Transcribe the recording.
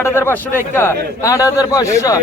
8500 টাকা, 8500।